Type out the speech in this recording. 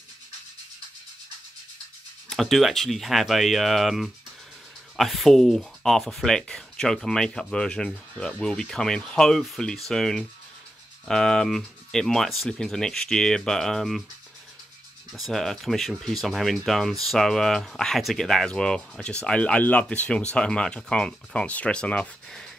I do actually have a full Arthur Fleck Joker makeup version that will be coming hopefully soon. It might slip into next year, but that's a commission piece I'm having done, so I had to get that as well. I love this film so much. I can't stress enough.